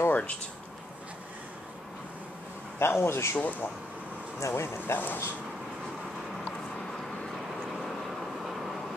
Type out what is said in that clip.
Charged. That one was a short one. No, wait a minute, that was.